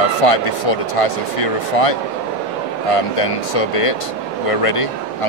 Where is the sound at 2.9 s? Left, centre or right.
Left.